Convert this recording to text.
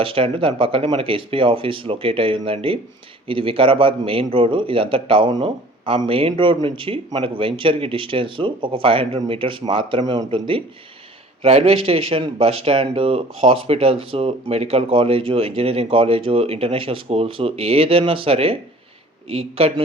Stand, దాని పక్కనే మనకి SP office locate అయి ఉందండి. ఇది వికారాబాద్ మెయిన్ రోడ్డు, ఇదంతా టౌన్. ఆ మెయిన్ రోడ్ నుంచి మనకు వెంచర్కి డిస్టెన్స్ ఒక 500 మీటర్స్ మాత్రమే ఉంటుంది. Railway station, bus stand, hospitals, medical college, engineering college, international schools ఏదైనా సరే ఇక్కడి.